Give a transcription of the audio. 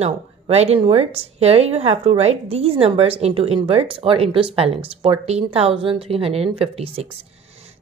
Now, write in words. Here you have to write these numbers into in words or into spellings. 14,356.